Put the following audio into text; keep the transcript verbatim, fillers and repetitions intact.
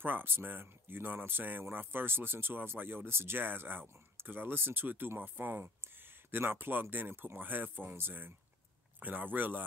Props, man. You know what I'm saying? When I first listened to it, I was like, yo, this is a jazz album. 'Cause I listened to it through my phone. Then I plugged in and put my headphones in. And I realized